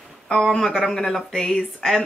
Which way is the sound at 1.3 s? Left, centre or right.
Centre.